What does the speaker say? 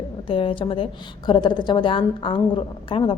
ते याच्यामध्ये खरं तर त्याच्यामध्ये काय म्हणतात.